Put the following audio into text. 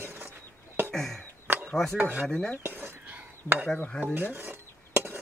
खसीको खाँदिनँ, बोकाको खाँदिनँ।